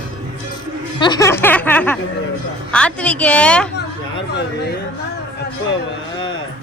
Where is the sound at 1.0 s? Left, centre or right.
Centre.